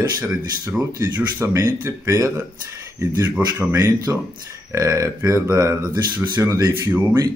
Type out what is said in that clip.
Essere distrutti giustamente per il disboscamento, per la distruzione dei fiumi.